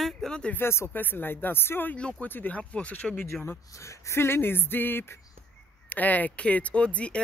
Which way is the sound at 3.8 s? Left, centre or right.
Left.